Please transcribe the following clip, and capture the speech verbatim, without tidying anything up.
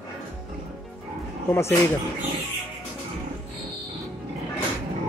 Toma seringa.